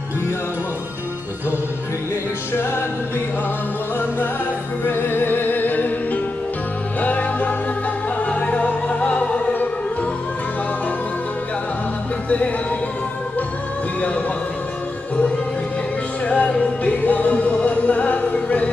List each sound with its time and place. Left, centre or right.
4.8 s music: left
7.0 s music: left
16.3 s music: left